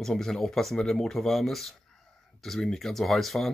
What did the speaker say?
Muss man ein bisschen aufpassen, wenn der Motor warm ist. Deswegen nicht ganz so heiß fahren.